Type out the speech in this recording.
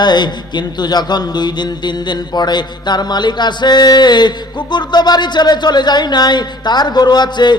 কিন্তু যখন 2 দিন 3 দিন পরে তার মালিক আসে, কুকুর তো বাড়ি ছেড়ে চলে যায় নাই, তার গরু আছে।